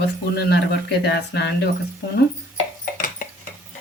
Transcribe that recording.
ఒక స్పూన్ వరకు అయితే వేస్తున్నాను అండి, ఒక స్పూను.